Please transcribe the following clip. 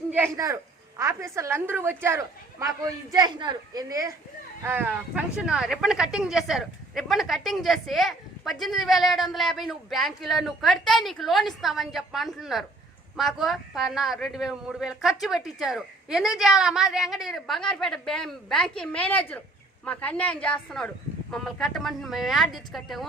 చేసినారు. ఆఫీసర్లు అందరూ వచ్చారు, మాకు ఇది చేసినారు. ఏంది function ribbon cutting చేశారు. రిబ్బన్ కటింగ్ చేసి 18,750 నువ్వు బ్యాంకులో నువ్వు కడితే నీకు లోన్ ఇస్తామని చెప్పి అంటున్నారు. మాకు 2,000 3,000 ఖర్చు పెట్టించారు. ఎందుకు చేయాలా? మాది అంగడి బంగారుపేట బ్యాంకీ మేనేజరు మాకు అన్యాయం చేస్తున్నాడు. మమ్మల్ని కట్టమంటున్నాం, మేము యాడ్ తెచ్చి కట్టాము.